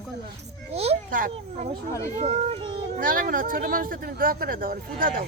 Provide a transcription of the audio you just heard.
থাক, না লাগবে না, ছোট মানুষ তো, তুমি দোয়া করে দাও, ফুদা দাও।